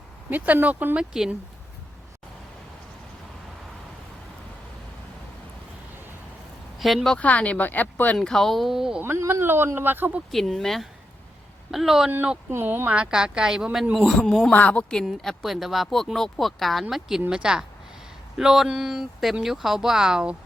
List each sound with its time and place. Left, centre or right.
0.3 s speech: right
6.7 s speech: centre
7.2 s speech: centre
8.2 s speech: centre
9.0 s speech: right
10.3 s speech: centre
12.5 s speech: right
12.9 s a woman's voice: centre
14.5 s speech: centre
15.0 s a woman's voice: centre